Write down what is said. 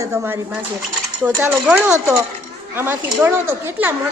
તમારી પાસે. તો ચાલો ગણો, તો આમાંથી ગણો તો કેટલા.